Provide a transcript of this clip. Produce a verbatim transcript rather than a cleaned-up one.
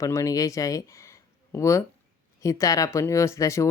पण मणी घ्यायचे आहे व ही तार आपण व्यवस्थित अशी.